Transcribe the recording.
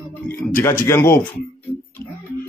Jikajike ngopfu.